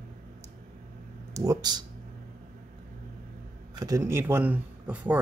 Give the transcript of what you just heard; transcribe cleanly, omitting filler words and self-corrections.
Whoops. If I didn't need one before,